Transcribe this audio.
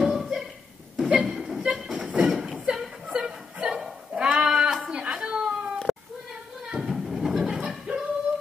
Sem, sem, sem, sem, sem, sem. Krásně, ano. Luna, Luna, super, pojď dolů.